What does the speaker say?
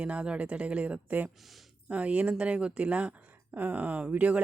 ಏನಾದರೂ ಅಡೆತಡೆಗಳಿರುತ್ತೆ, ಏನಂತಲೇ ಗೊತ್ತಿಲ್ಲ. ವಿಡಿಯೋಗಳು.